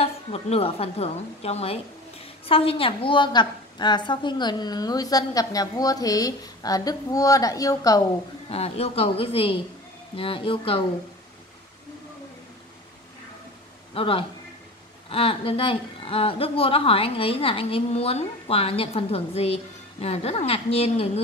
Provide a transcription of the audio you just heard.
Một nửa phần thưởng cho ông ấy. Sau khi người ngư dân gặp nhà vua thì đức vua đã yêu cầu cái gì? Yêu cầu đâu rồi? Đến đây, đức vua đã hỏi anh ấy là anh ấy muốn quà nhận phần thưởng gì. Rất là ngạc nhiên, người ngư.